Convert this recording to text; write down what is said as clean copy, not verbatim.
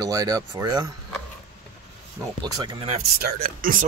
To light up for you. Nope, looks like I'm gonna have to start it. So.